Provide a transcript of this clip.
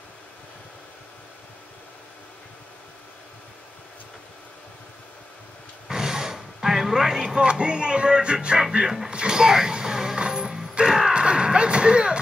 I'm ready for... Who will emerge a champion? Fight!